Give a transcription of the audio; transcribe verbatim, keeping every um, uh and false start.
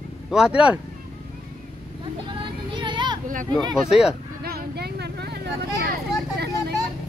¿No vas a tirar? No, Josías.